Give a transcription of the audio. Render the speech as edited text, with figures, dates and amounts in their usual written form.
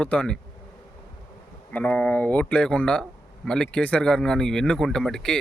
ప్రభుత్వాన్ని మనం ఓట్లు లేకుండా మళ్ళీ కేసీఆర్ గారిని కానీ ఎన్నుకుంటే మటుకి.